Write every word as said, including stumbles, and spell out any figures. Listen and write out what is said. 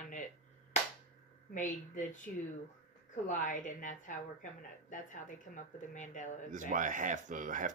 That made the two collide, and that's how we're coming up. That's how they come up with the Mandela effect. This is why half the half.